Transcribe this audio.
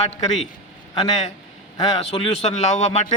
કરી અને સોલ્યુશન લાવવા માટે.